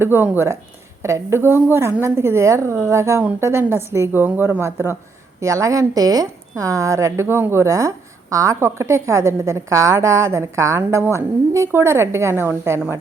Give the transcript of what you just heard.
గోంగూర, red గోంగూర అన్నందుకు ఇది ఎర్రగా ఉంటుందండి అసలు ఈ గోంగూర మాత్రం. ఎలాగంటే రెడ్ గోంగూర ఆకు ఒక్కటే కాదండి, దాని కాడ దాని కాండము అన్నీ కూడా రెడ్గానే ఉంటాయి అన్నమాట.